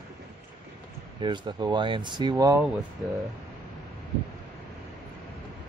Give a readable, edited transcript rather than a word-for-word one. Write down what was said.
Here's the Hawaiian seawall with the